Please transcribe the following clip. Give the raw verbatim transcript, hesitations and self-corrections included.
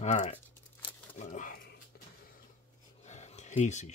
All right. Casey.